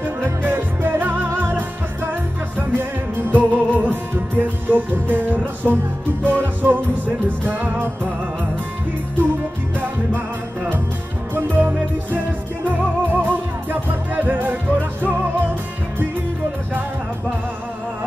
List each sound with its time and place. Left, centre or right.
0.0 s music: right
2.7 s music: right
9.8 s music: right
12.6 s music: right